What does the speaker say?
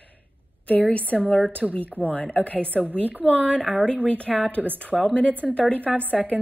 Very similar to week one. Okay, so week one, I already recapped. It was 12 minutes and 35 seconds.